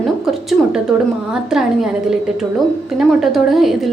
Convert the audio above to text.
കുറച്ച് മുട്ടത്തോട് മാത്രമാണ് ഞാനിതിലിട്ടിട്ടുള്ളൂ. പിന്നെ മുട്ടത്തോട് ഇതിൽ